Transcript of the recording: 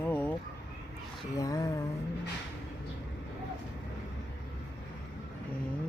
Yan.